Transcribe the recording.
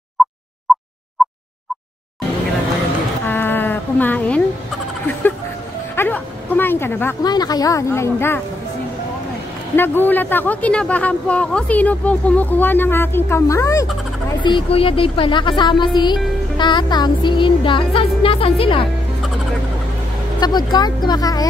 Kumain? Ano, kumain ka na ba? Kumain na kayo nila Inda. Nagulat ako, kinabahan po ako. Sino pong kumukuha ng aking kamay? Ay, si Kuya Dave pala, kasama si Tatang, si Inda. Nasaan sila? Sa food court, kumakain?